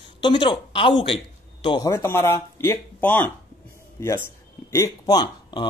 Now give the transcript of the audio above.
તો મિત્રો, આવું કંઈક. તો હવે તમારા એક પણ, યસ, એક પણ.